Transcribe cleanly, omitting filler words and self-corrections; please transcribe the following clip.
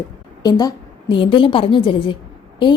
എന്താ നീ എന്തെങ്കിലും പറഞ്ഞോ ജലജെ? ഏയ്.